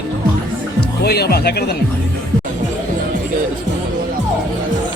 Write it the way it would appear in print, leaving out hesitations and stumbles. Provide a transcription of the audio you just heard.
கோயிலுக்கு சக்கரை தண்ணி.